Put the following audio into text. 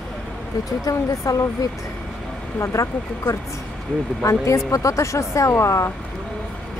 Deci uite unde s-a lovit. La dracu cu cărți. A întins pe toată șoseaua.